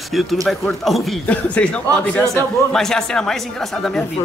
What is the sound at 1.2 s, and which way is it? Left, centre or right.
Speech, centre.